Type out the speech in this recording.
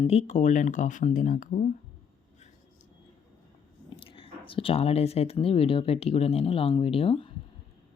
Cold and cough ఉంది నాకు. So చాలా డేస్ అవుతుంది వీడియో పెట్టి కూడా నేను, లాంగ్ వీడియో.